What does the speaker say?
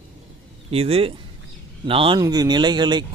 இது 4 நிலைகளை.